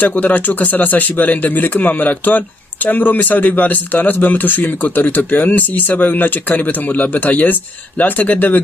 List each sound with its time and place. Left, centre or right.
0.0 s speech: left